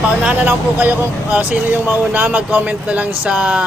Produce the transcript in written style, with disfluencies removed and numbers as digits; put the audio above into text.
Paunahan na lang po kayo kung sino yung mauna, mag-comment na lang sa